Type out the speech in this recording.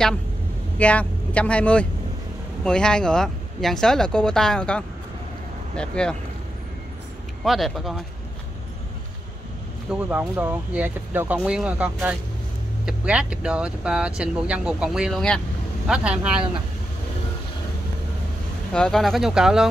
Ga 120, 12 ngựa, dàn sới là Kubota rồi con. Đẹp ghê không? Quá đẹp rồi con ơi. Đuôi bọng đồ về chụp đồ còn nguyên luôn rồi con. Đây, chụp gác, chụp đồ, chụp sình bùn văn bùn còn nguyên luôn nha. Hết 22 luôn nè. Rồi con nào có nhu cầu luôn.